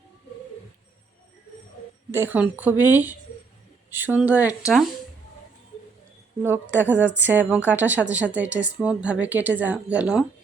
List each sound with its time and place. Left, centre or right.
2.1 s a woman's voice: centre
6.4 s a woman's voice: centre